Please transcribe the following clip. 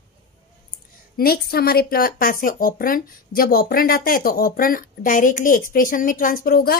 Next हमारे पास है operand. जब ऑपरेंड आता है तो operand directly expression में ट्रांसफर होगा।